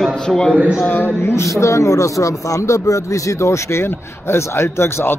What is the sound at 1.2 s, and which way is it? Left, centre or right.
Speech, left.